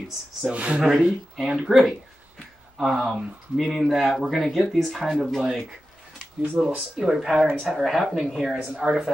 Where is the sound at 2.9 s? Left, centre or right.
Centre.